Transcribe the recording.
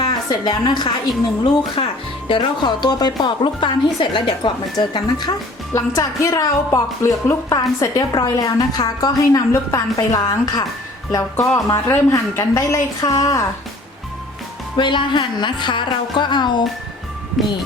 เสร็จแล้วนะคะอีกหนึ่งลูกค่ะ เดี๋ยวเราขอตัวไปปอกลูกตาลให้เสร็จแล้วเดี๋ยวกลับมาเจอกันนะคะ หลังจากที่เราปอกเปลือกลูกตาลเสร็จเรียบร้อยแล้วนะคะ ก็ให้นำลูกตาลไปล้างค่ะ แล้วก็มาเริ่มหั่นกันได้เลยค่ะ เวลาหั่นนะคะเราก็เอา นี่